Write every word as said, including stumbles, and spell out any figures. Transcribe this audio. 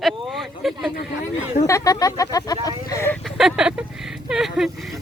โอ้ย